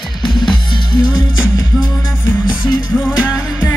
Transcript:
Fiore c'è buona, forse.